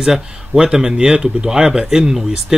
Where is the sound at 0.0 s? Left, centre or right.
Centre.